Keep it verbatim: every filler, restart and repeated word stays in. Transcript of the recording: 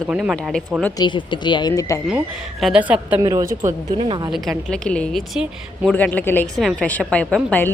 ఇదిగోండి, మా డాడీ ఫోన్లో three fifty three అయింది టైము. రథసప్తమి రోజు పొద్దున్న నాలుగు గంటలకి లేచి, మూడు గంటలకి లేచి మేము ఫ్రెష్ అప్ అయిపోయాం. బయలు.